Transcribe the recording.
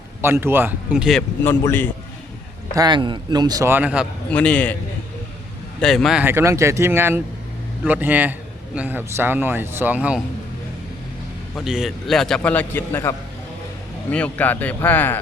ออนทัวร์กรุงเทพนนทบุรี ทางหนุ่มสอนะครับเมื่อนี้ ได้มาให้กำลังใจทีมงาน รถแห่นะครับ สาวหน่อยสองเฮา พอดีแล้วจากภารกิจนะครับ มีโอกาสได้พา